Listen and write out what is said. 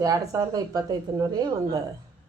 2025 ರೀ ಒಂದು.